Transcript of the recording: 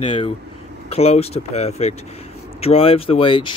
New, close to perfect, drives the way it